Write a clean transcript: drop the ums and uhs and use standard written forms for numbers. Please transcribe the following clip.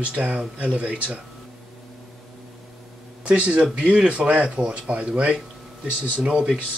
Down elevator. This is a beautiful airport, by the way. This is an Orbx